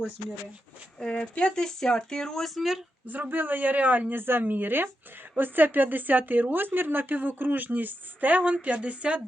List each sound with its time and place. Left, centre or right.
0.9 s speech: centre
2.6 s speech: centre
3.1 s a woman's voice: right